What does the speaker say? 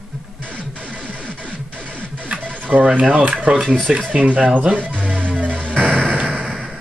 Score right now is approaching 16,000.